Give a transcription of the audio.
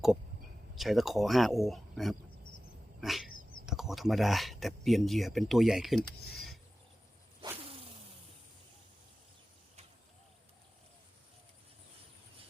กบ ใช้ตะขอ 5O นะครับ ตะขอธรรมดาแต่เปลี่ยนเหยื่อเป็นตัวใหญ่ขึ้น